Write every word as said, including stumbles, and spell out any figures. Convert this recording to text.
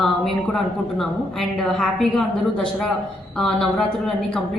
మేము కూడా అనుకుంటున్నాము. అండ్ హ్యాపీగా అందరూ దసరా ఆ, నవరాత్రులు అన్నీ కంప్లీట్.